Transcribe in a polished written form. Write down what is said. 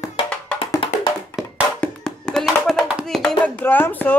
Galing pala ni DJ mag-drums, oh.